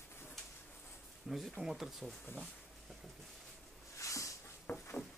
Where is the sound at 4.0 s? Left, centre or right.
Left.